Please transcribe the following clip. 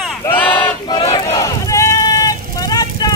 Lakh Maratha.